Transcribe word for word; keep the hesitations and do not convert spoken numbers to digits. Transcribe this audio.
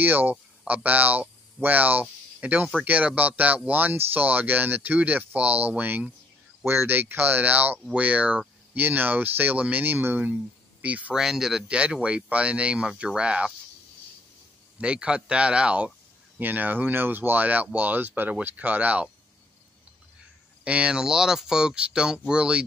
About, well, and don't forget about that one saga in the two that following where they cut it out where, you know, Sailor Minimoon befriended a deadweight by the name of Giraffe. They cut that out. You know, who knows why that was, but it was cut out. And a lot of folks don't really